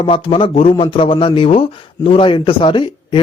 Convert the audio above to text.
ಪರಮಾತ್ಮನ ಗುರು ಮಂತ್ರವನ್ನ ನೀವು 108 ಸಾರಿ.